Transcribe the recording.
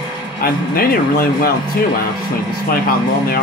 And they did really well too, actually, despite how low they are.